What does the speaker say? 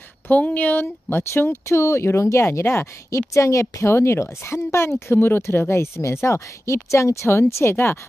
복륜, 뭐 중투 이런 게 아니라 입장의 변이로 산반금으로 들어가 있으면서 입장 전체가